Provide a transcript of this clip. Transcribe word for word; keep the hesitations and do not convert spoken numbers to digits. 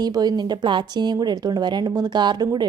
നീ പോയി നിന്റെ പ്ലാച്ചിനെയും കൂടി എടുത്തുകൊണ്ട് വാ, രണ്ട് മൂന്ന് കാർഡും കൂടി.